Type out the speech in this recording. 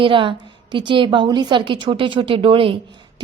चेहरा, तिचे बाहुलीसारखे छोटे छोटे डोळे.